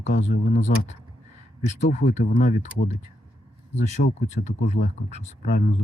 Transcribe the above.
Показую, ви назад відштовхуєте, вона відходить. Защолкується також легко, якщо все правильно.